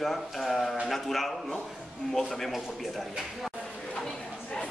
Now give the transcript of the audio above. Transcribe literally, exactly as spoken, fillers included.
eh, natural, no? Molt, també molt propietària.